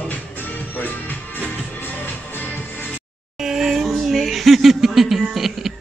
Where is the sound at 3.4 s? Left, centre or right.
Centre.